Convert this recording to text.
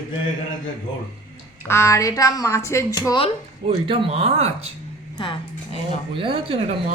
আর এটা মাছের ঝোল। ও, এটা মাছ? হ্যাঁ, এই নাও। বোঝা যাচ্ছে না এটা।